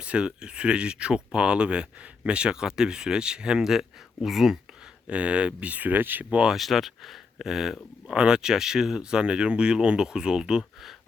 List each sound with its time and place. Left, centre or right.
0.0 s speech: centre
5.0 s speech: centre
6.5 s speech: centre